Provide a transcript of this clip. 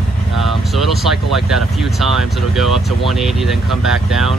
So it'll cycle like that a few times. It'll go up to 180, then come back down.